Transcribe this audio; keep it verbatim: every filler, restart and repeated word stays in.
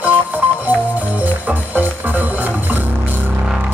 (no speech)